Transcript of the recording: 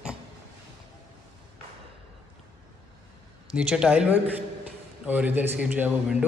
नीचे tile work और इधर इसकी जो है वो विंडो।